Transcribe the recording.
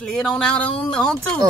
Slid on out on too.